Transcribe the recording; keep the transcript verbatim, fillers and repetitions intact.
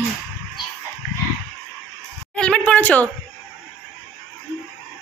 Helmet পরেছো?